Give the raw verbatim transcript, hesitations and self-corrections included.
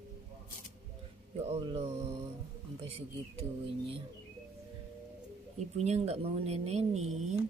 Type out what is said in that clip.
Ya Allah, sampai segitunya. Ibunya nggak mau nenenin.